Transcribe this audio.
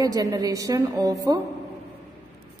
Generation of